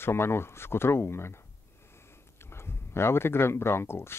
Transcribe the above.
Som man nog skulle tro, men det har varit grönt bra kurs.